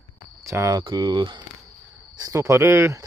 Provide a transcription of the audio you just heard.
자, 그 스토퍼를